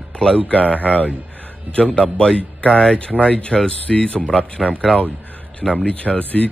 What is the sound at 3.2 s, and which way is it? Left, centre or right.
Speech, left.